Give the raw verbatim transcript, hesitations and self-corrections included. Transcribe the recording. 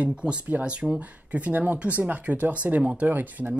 Une conspiration, que finalement tous ces marketeurs, c'est des menteurs et que finalement